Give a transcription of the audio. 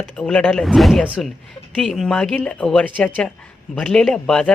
उलाढाल झाली असून ती मागील वर्षाच्या भरलेल्या बाजार.